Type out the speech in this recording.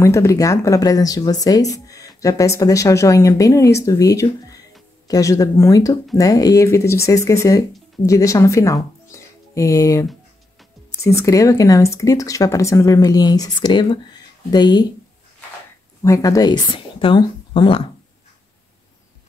Muito obrigada pela presença de vocês. Já peço para deixar o joinha bem no início do vídeo, que ajuda muito, né? E evita de você esquecer de deixar no final. Se inscreva quem não é inscrito, que estiver aparecendo vermelhinho aí, se inscreva. Daí, o recado é esse. Então, vamos lá.